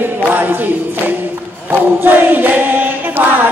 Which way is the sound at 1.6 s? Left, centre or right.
Right.